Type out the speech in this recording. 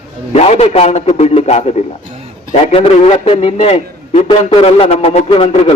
ಯಾವುದೇ ಕಾರಣಕ್ಕೂ ಬಿಡ್ಲಿಕ್ಕೆ ಆಗೋದಿಲ್ಲ. ಯಾಕೆಂದ್ರೆ ಇವತ್ತೇ ನಿನ್ನೆ ಇದ್ದಂತವರಲ್ಲ ನಮ್ಮ ಮುಖ್ಯಮಂತ್ರಿಗಳು.